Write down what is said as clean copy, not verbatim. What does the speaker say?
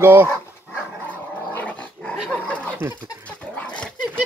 Go.